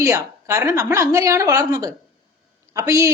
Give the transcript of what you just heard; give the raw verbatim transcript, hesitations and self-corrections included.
കാരണം നമ്മൾ അങ്ങനെയാണ് വളർന്നത്. അപ്പൊ ഈ.